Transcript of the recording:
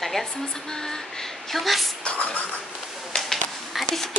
Kita lihat sama-sama. Yuk mas, go, go, go, go. Ada sini.